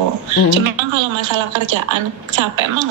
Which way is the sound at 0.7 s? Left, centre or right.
Right.